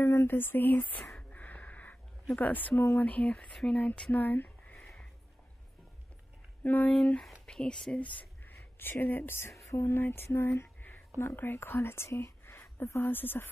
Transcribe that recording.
Remembers these. We've got a small one here for 3.99. 9 pieces tulips, 4.99. Not great quality. The vases are